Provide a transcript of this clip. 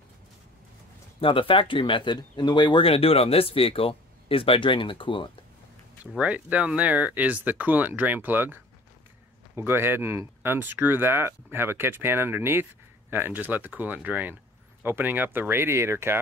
Now the factory method, and the way we're going to do it on this vehicle, is by draining the coolant. So right down there is the coolant drain plug. We'll go ahead and unscrew that, have a catch pan underneath, and just let the coolant drain. Opening up the radiator cap.